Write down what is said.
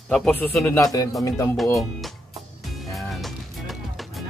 Tapos susunod natin, pamintang buo. Yan.